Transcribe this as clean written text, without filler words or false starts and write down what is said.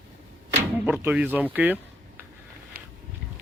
Бортові замки.